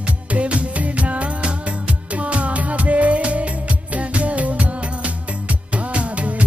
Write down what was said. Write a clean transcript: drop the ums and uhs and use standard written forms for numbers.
පෙම්සිනා මා හදේ සැඟවුණා.